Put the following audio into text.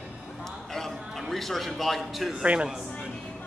And I'm researching volume 2. Freeman.